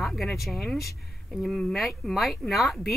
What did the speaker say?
Not going to change, and you might not be.